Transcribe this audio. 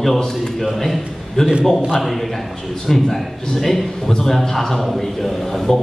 又是一个有点梦幻的一个感觉存在，就是我们终于要踏上我们一个很梦。